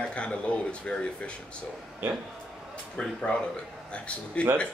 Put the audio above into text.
That kind of load, it's very efficient. So Yeah. pretty proud of it, actually. That's